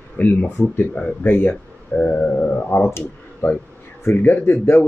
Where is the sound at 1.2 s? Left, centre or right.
Left.